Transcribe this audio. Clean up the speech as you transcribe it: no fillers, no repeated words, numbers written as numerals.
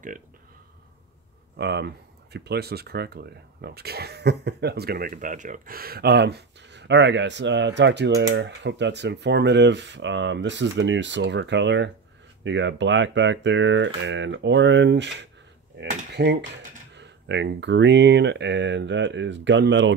It. If you place this correctly. No, I'm just kidding. I was going to make a bad joke. All right, guys. Talk to you later. Hope that's informative. This is the new silver color. You got black back there and orange and pink and green, and that is gunmetal.